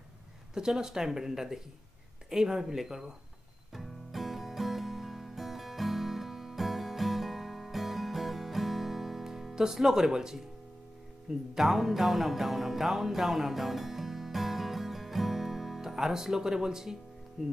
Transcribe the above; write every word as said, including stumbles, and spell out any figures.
তো চলো টাইম প্যাটার্নটা দেখি। তো এইভাবে প্লে করব। তো স্লো করে বলছি, down down up down up down down up down up. তো আরও স্লো করে বলছি।